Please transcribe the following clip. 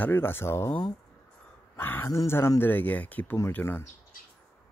가서 많은 사람들에게 기쁨을 주는.